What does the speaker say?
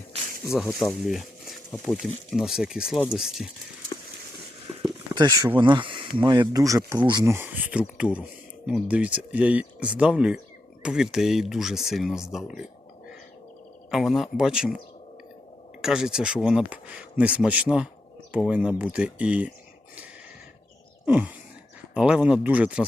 Заготавлює, а потім на всякі сладості. Те, що вона має дуже пружну структуру. Ну, от дивіться, я її здавлюю, повірте, я її дуже сильно здавлюю. А вона, бачимо, кажеться, що вона б не смачна повинна бути і. Ну, але вона дуже.